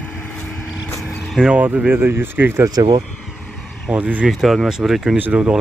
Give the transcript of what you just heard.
Endi hozir bu yerda 100 gektarcha bor. Hozir 100 gektarni mana shu 1-2 kun ichida xudo.